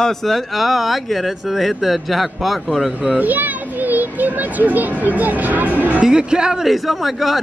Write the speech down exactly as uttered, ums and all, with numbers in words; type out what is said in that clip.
Oh, so that, oh, I get it. So they hit the jackpot, quote unquote. Yeah, if you eat too much, you get, you get cavities. You get cavities, oh my God.